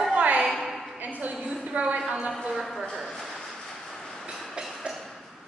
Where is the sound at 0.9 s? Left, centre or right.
Right.